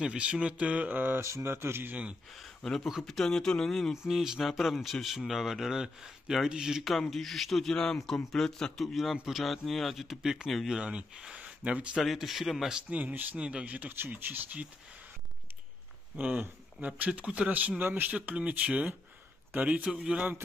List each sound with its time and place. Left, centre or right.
0.0 s speech: centre; by 1.2 s right
1.2 s speech: right
2.3 s speech: centre
2.8 s speech: centre
3.1 s speech: centre
3.9 s speech: centre
6.9 s speech: centre
9.1 s speech: centre
9.4 s speech: centre
10.8 s speech: centre
12.0 s speech: centre
12.9 s speech: right
16.2 s speech: right
19.9 s speech: centre